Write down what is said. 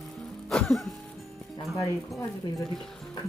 양발이 커가지고 이거 이렇게.